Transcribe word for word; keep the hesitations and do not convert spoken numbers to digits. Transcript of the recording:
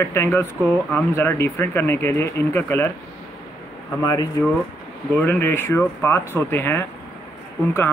Rectangles को हम ज़रा डिफरेंट करने के लिए इनका कलर हमारी जो golden ratio paths होते हैं उनका।